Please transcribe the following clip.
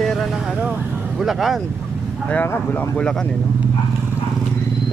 Ng ano, Bulacan. Kaya nga, Bulacan, Bulacan eh, no?